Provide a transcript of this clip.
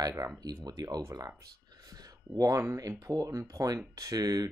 Diagram, even with the overlaps. One important point to